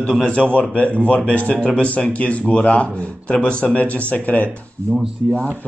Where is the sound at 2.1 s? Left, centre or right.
Left.